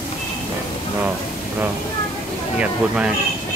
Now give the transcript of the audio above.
ก็ ขี้เกียจพูดมาก